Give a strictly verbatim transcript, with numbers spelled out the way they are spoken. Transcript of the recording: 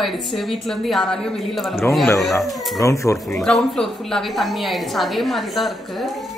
ஆயிடுச்சு. வீட்ல இருந்து யாராலையும் வெளியில வர கிரவுண்ட் லெவலா? கிரவுண்ட் ஃப்ளோர் ஃபுல்லா கிரவுண்ட் ஃப்ளோர் ஃபுல்லாவே தண்ணி ஆயிடுச்சு. அதே மாதிரி தான் இருக்கு.